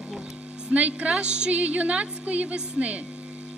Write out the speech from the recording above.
З найкращої юнацької весни.